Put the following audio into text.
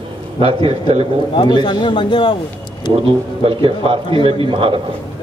न सिर्फ तेलुगु, इंग्लिश, उर्दू बल्कि फ़ारसी में भी महारत।